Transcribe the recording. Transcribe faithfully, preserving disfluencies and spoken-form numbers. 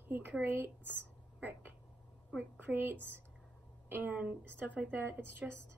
He creates, Rick, Rick creates and stuff like that. It's just